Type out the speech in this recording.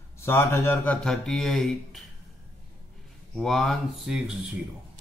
60,000 का 38,160।